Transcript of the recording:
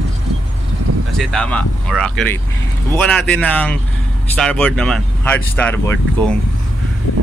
Kasi tama or accurate. Subukan natin ng starboard naman, hard starboard, kung